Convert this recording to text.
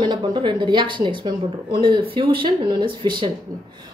என்ன பண்ணுறோம்? ரெண்டு ரியாக்ஷன் எக்ஸ்பிளைன் பண்ணுறோம். ஒன்று ஃபியூஷன், இன்னொன்று ஃபிஷன்.